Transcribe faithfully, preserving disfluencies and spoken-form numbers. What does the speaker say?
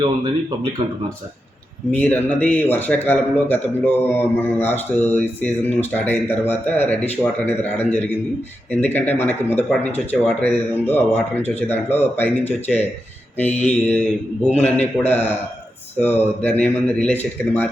ఉందని పబ్లిక్ అంటున్నారు సార్. మీరన్నది వర్షాకాలంలో గతంలో మనం last season start అయిన తర్వాత రెడ్డిష్ వాటర్ అనేది రావడం జరిగింది. ఎందుకంటే మనకి ముదపాటి నుంచి వచ్చే వాటర్ ఏదైతే ఉందో ఆ వాటర్ నుంచి వచ్చే దాంట్లో పైనుంచి వచ్చే ఈ భూములన్నీ కూడా, సో దాన్ని ఏమన్నా రియల్ ఎస్టేట్ కింద మార్చి.